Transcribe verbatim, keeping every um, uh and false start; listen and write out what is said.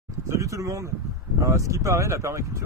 Salut tout le monde. Alors, à ce qui paraît, la permaculture,